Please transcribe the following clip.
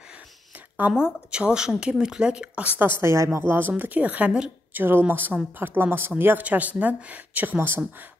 Amma çalışın ki, mütləq asta-asta yaymaq lazımdır ki, xəmir cırılmasın, partlamasın, yağ içərisindən çıxmasın.